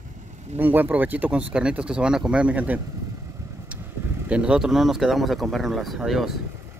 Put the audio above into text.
Un buen provechito con sus carnitas que se van a comer, mi gente. Que nosotros no nos quedamos a comérnoslas. Adiós.